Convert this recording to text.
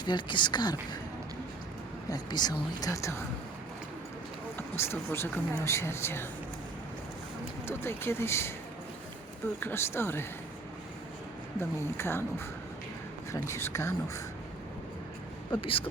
Wielki skarb, jak pisał mój tato, apostoł Bożego Miłosierdzia. Tutaj kiedyś były klasztory dominikanów, franciszkanów, bo biskup